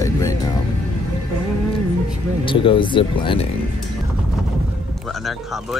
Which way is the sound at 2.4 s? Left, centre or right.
Centre.